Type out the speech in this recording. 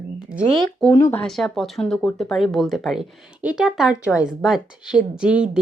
যে কোনো ভাষা পছন্দ করতে পারে, বলতে পারে, এটা তার চয়েস। বাট সে যেই